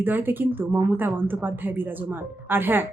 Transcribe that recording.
হৃদয়তে কিন্তু মমতা বন্দ্যোপাধ্যায় বিরাজমান। আর হ্যাঁ,